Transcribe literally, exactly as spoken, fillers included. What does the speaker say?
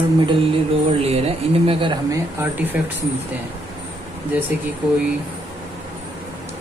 Middle lower layer है, इनमें अगर हमें आर्टिफैक्ट्स मिलते हैं, जैसे कि कोई।